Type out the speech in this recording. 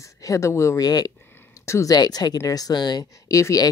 Heather will react to Zach taking their son if he